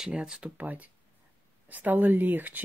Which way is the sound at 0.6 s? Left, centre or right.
Right.